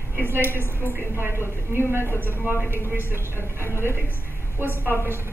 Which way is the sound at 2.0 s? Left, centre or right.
Left.